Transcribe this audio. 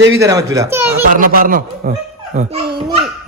ചെവി തരാൻ പറ്റൂല. പറഞ്ഞോ പറഞ്ഞോ. ആ, ആ.